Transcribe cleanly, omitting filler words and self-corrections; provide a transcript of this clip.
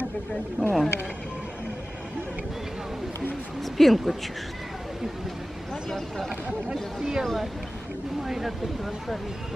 О, спинку чешет. Моя ты красавица.